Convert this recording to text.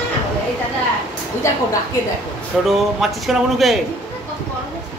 এই দাদা, ওই দেখো ডাকে দেখো। ছোট মারছিস কেন বনুকে? কত বড় হয়েছে।